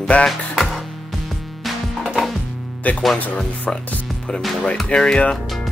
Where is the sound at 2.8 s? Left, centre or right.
Left.